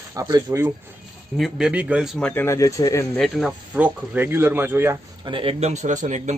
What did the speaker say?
આપણે જોયું new baby girls માટેના જે છે એ નેટના ફ્રોક રેગ્યુલરમાં જોયા અને એકદમ સરસ અને એકદમ.